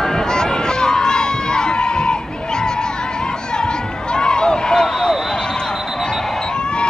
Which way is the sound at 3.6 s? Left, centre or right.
Centre.